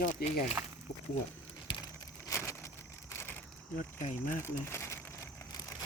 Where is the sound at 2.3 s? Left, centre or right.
Left.